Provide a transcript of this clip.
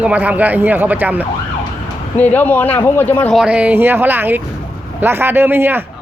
ก็มาทำกับเฮียเขาประจำอะ นี่เดี๋ยวหมอน้ำผมก็จะมาถอดให้เฮียเขาล้างอีก ราคาเดิมไหมเฮีย?